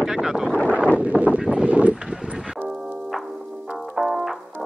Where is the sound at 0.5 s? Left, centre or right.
Left.